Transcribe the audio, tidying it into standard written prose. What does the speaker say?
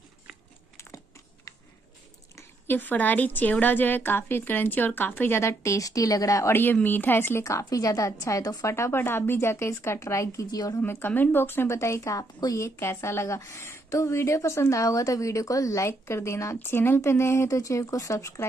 ये फरारी चेवड़ा जो है काफ़ी क्रंची और काफ़ी ज़्यादा टेस्टी लग रहा है और ये मीठा है इसलिए काफ़ी ज़्यादा अच्छा है। तो फटाफट आप भी जाके इसका ट्राई कीजिए और हमें कमेंट बॉक्स में बताइए कि आपको ये कैसा लगा। तो वीडियो पसंद आया होगा तो वीडियो को लाइक कर देना, चैनल पे नए हैं तो चैनल को सब्सक्राइब।